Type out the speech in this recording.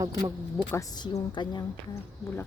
Bago magbukas yung kanyang bulaklak.